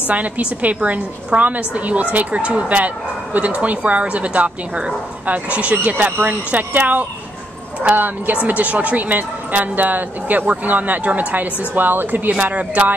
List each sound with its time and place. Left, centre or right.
0.1 s a woman's voice: right